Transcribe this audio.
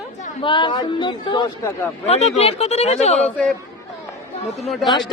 বাহ, সুন্দর তো। 10 টাকা। কত প্লেট কত রেখেছো? নতুন। 10।